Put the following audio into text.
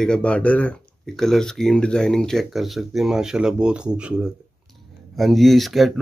का बॉर्डर है, ये colour scheme designing check कर सकते हैं, माशाल्लाह बहुत खूबसूरत है। हाँ जी, इस कैटलॉग।